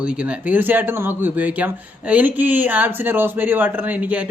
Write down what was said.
ചോദിക്കുന്നത്. തീർച്ചയായിട്ടും നമുക്ക് ഉപയോഗിക്കാം. എനിക്ക് ഈ ആൽപ്സിന്റെ റോസ്മേരി വാട്ടറിന് എനിക്ക് ഏറ്റവും